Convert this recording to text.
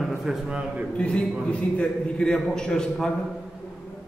In the first round. Do you think that he could outbox Joseph Parker?